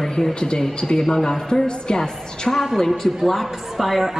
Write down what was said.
Here today to be among our first guests traveling to Blackspire